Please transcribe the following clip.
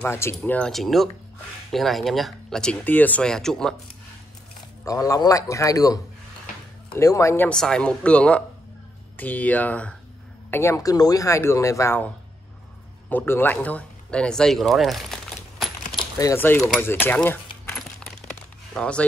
Và chỉnh nước như thế này anh em nhé, là chỉnh tia xòe chụm á. Đó, nóng lạnh hai đường. Nếu mà anh em xài một đường á thì anh em cứ nối hai đường này vào một đường lạnh thôi. Đây là dây của nó đây này. Đây là dây của vòi rửa chén nhá. Đó, dây.